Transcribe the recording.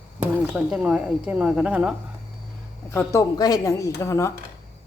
เบิ่งก่อนจักหน่อยเอาอีกจักหน่อยก่อนนะคะเนาะ ข้าวต้มก็เฮ็ดหยังอีกเนาะค่ะเนาะ